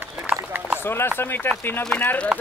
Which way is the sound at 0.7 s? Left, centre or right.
Left.